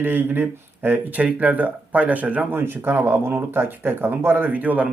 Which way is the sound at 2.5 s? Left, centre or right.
Right.